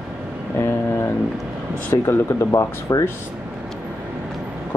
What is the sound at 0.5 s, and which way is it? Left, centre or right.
Speech, left.